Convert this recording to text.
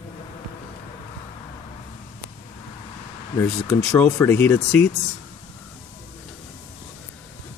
There's the control for the heated seats.